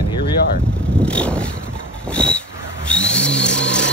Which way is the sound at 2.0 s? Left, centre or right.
Centre.